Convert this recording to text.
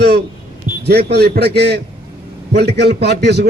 జయప్రద ఇప్పటికే political parties.